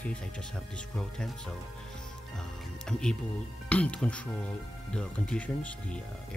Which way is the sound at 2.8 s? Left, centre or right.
Centre.